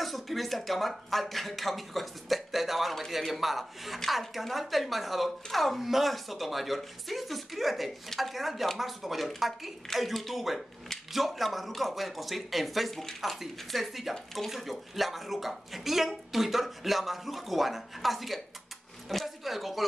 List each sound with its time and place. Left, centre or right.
0.0 s speech: centre